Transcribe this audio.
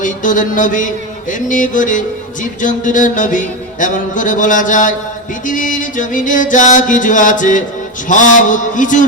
বৈদ্যদের নবী, এমনি করে জীবজন্তুদের নবী, এমন করে বলা যায় পৃথিবীর জমিনে যা কিছু আছে সব কিছু।